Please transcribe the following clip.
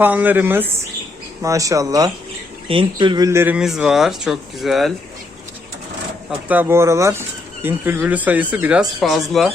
Panlarımız maşallah. Hint bülbüllerimiz var. Çok güzel. Hatta bu aralar Hint bülbülü sayısı biraz fazla.